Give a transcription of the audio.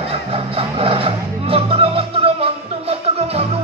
మత్తుగా మత్తుగా మత్తు మత్తుగా.